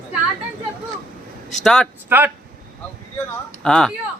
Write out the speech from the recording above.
Start అని చెప్పు. Start. Start. Video.